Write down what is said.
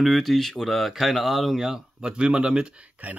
Nötig oder keine Ahnung, ja. Was will man damit? Keine